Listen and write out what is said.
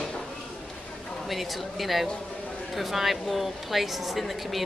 We need to, you know, provide more places in the community.